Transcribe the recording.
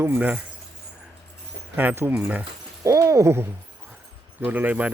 ทุ่มนะ5 ทุ่มนะ โอ้ โยนอะไรมา